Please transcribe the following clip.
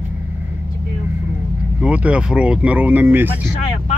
Тебе оффроуд. Вот и оффроуд на ровном месте. Большая.